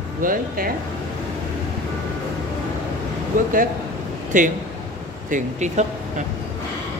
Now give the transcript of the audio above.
Với các thiện thiện tri thức.